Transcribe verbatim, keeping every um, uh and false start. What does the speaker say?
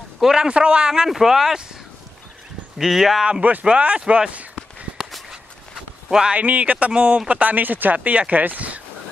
Kurang serowangan, Bos. Gambus, Bos, Bos. Wah, ini ketemu petani sejati ya, guys.